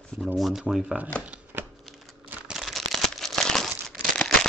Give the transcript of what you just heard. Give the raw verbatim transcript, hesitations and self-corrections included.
Number to one twenty-five.